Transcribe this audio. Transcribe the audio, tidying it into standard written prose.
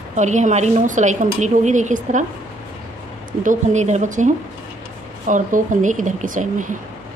और ये हमारी 9 सिलाई कंप्लीट होगी। देखिए इस तरह 2 फंदे इधर बचे हैं और 2 फंदे इधर की साइड में हैं।